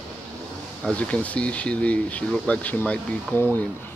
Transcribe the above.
As you can see, she looked like she might be going.